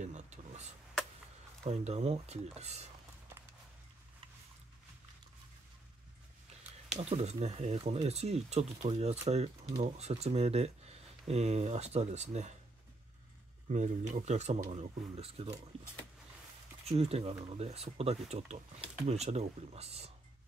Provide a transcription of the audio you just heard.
になっております。ファインダーも綺麗です。あとですね、この SE ちょっと取り扱いの説明で、明日ですね、メールにお客様の方に送るんですけど、注意点があるので、そこだけちょっと文書で送ります。